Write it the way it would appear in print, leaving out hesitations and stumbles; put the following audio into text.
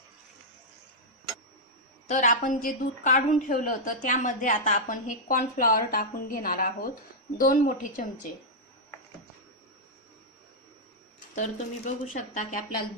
तर आपण जे दूध काढून ठेवलं होतं त्यामध्ये आता आपण हे कॉर्नफ्लॉवर टाकून घेणार आहोत, 2 मोठे चमचे. तर तुम्ही बघू शकता की आपल्याला